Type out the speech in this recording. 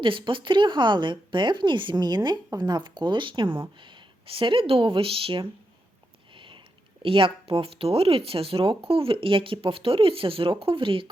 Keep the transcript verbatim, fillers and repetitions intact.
Спостерігали певні зміни в навколишньому середовищі, як повторюються з року в, які повторюються з року в рік.